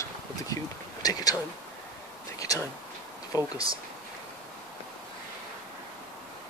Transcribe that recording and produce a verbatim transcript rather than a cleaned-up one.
Of the cube. Take your time. Take your time. Focus.